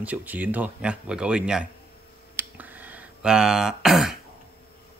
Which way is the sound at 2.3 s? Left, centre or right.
Centre.